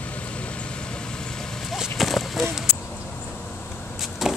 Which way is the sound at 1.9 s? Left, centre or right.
Centre.